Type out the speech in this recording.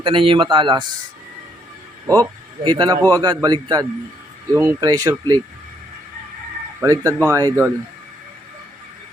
Tignan niyo yung matalas. Oh, kita na po agad, baligtad. Yung pressure plate. Baligtad, mga idol.